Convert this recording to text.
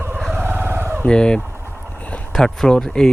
যে third floor, এই।